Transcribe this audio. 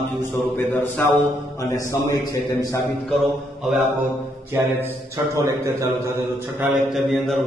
ક્યુ સ્વરૂપે દર્શાવો અને સંમેય છે તેમ સાબિત કરો. હવે આપણો જ્યારે છઠ્ઠો લેક્ચર ચાલુ થશે, તો છઠ્ઠા લેક્ચરની અંદર.